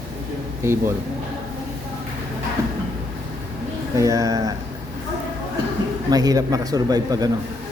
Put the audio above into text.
Table. Kaya mahirap makasurvive pag ano.